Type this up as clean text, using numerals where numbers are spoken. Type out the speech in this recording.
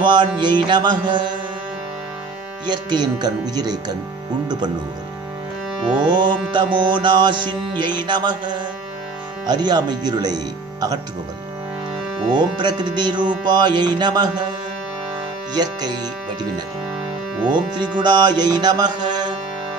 பவான்யை நமக. இயற்கையின் கண் உயிரை கண் உண்டு பண்ணுபவள். ஓம் தமோ நாசின்யை நமக. அறியாமை இருளை அகற்றுபவள். ஓம் பிரகிருதி ரூபாயை நமக. இயற்கை வடிவினர். ஓம் திரிகுணாயை நமக.